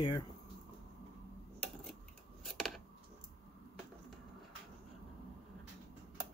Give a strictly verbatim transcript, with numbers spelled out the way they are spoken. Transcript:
Here.